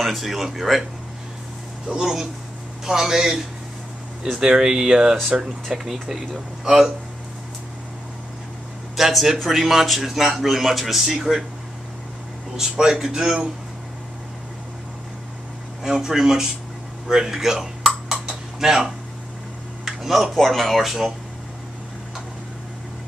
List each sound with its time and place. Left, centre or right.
0.0 s speech: centre
2.0 s speech: centre
8.9 s speech: centre
12.5 s speech: centre
15.8 s speech: centre
18.2 s typing: centre
19.9 s speech: centre